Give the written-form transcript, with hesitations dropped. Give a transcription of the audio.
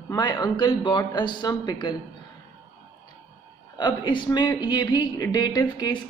My uncle bought us some pickle. अब इसमें ये भी डेटिव केस।